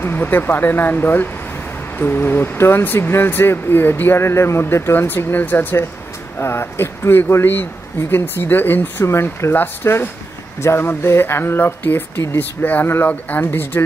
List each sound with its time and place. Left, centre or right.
0.0 s speech: left
9.0 s speech: left